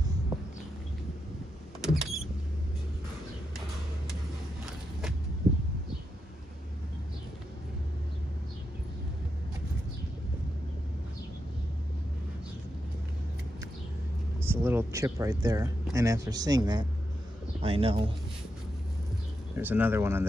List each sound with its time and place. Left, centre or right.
1.8 s power windows: centre
14.4 s speech: centre
19.5 s speech: centre